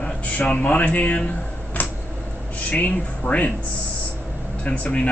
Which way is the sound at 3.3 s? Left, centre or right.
Left.